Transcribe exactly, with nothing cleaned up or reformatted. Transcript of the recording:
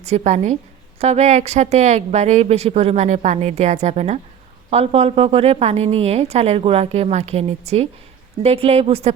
পানি, তবে একসাথে একবারেই বেশি পরিমাণে পানি দেওয়া যাবে না। অল্প অল্প করে পানি নিয়ে চালের গুঁড়াকে মাখিয়ে নিচ্ছি। দেখলেই বুঝতে।